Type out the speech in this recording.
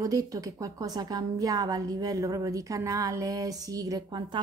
Ho detto che qualcosa cambiava a livello proprio di canale, sigle e quant'altro.